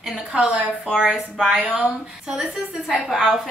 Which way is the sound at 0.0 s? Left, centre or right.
Centre.